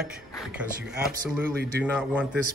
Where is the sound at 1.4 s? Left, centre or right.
Right.